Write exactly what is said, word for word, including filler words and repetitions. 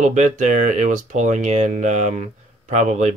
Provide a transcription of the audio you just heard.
Little bit there, it was pulling in um, probably.